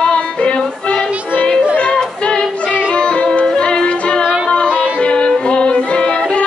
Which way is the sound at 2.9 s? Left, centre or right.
Left.